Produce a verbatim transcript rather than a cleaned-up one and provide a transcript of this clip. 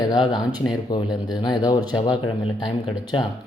ஏதாவது ஆஞ்சநேயர் கோவில் இருந்ததுன்னா ஏதாவது ஒரு செவ்வாய்க்கிழமையில டைம் கிடச்சா.